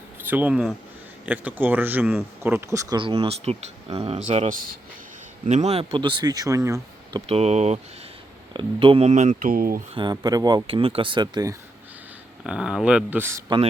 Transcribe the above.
В цілому, як такого режиму, коротко скажу, у нас тут зараз немає по досвічуванню. Тобто до моменту перевалки ми касети LED з панелі.